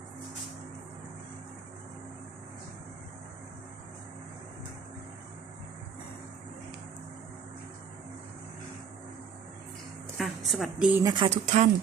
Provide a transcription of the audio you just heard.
สวัสดีนะคะทุกท่าน